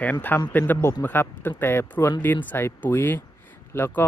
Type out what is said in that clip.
ผนทำเป็นระบบนะครับ ตั้งแต่พรวนดินใส่ปุ๋ย แล้วก็